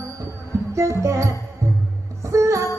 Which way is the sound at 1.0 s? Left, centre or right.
Right.